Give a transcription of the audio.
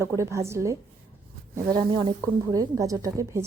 করে ভাজলে। এবার আমি অনেকক্ষণ ভরে গাজরটাকে ভেজে।